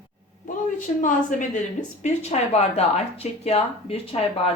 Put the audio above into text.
Bunun için malzemelerimiz 1 çay bardağı ayçiçek yağı, 1 çay bardağı